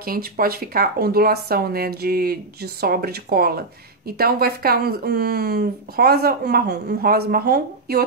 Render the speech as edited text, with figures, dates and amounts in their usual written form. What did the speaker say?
Quente pode ficar ondulação, né, de sobra de cola. Então vai ficar um rosa, um marrom, um rosa, um marrom e